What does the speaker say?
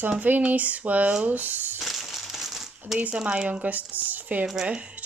Some Viennese swirls. These are my youngest's favourite.